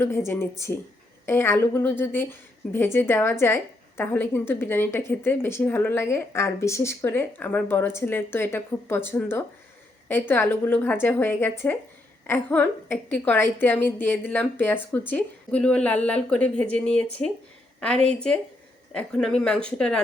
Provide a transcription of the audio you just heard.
ভেজে নিচ্ছি। এই আলুগুলো যদি ভেজে দেওয়া যায় তাহলে কিন্তু বিরিয়ানিটা খেতে বেশি ভালো লাগে, আর বিশেষ করে আমার বড় ছেলের তো এটা খুব পছন্দ। এই তো আলুগুলো ভাজা হয়ে গেছে। এখন একটি কড়াইতে আমি দিয়ে দিলাম পেঁয়াজ কুচি, গুলো লাল লাল করে ভেজে নিয়েছি। আর এই যে এখন আমি মাংসটা